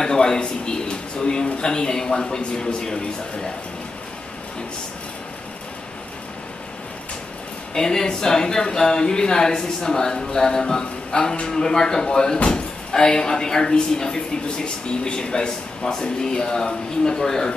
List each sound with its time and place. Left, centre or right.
0.0 s a man's voice: centre
7.7 s speech: centre